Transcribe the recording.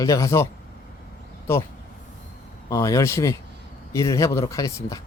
달려가서 또 열심히 일을 해보도록 하겠습니다.